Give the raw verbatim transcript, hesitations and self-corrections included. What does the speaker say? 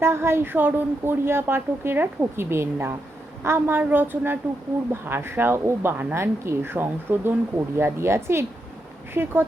তাহাই স্মরণ করিয়া পাঠকেরা ঠকিবেন না। আমার রচনাটুকুর ভাষা ও বানানকে সংশোধন করিয়া দিয়াছেন, সে।